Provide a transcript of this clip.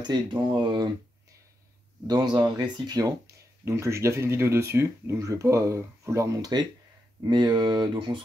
Dans un récipient. Donc j'ai déjà fait une vidéo dessus, donc je vais pas vous la remontrer. Mais donc on se